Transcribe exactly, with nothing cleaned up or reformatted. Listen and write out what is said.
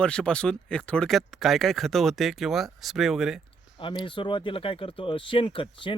वर्षापासून एक थोडक्यात काय काय खतं होते किंवा स्प्रे वगैरे? आम्ही सुरुवातीला काय करतो, अ, शेणखत शेण.